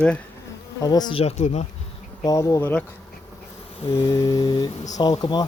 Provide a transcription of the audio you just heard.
Ve hava sıcaklığına bağlı olarak salkıma.